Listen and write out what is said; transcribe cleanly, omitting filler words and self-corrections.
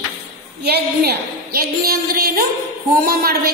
ಯಜ್ಞ. ಯಜ್ಞ ಅಂದ್ರೇನು? ಹೋಮ ಮಾಡಬೇಕು.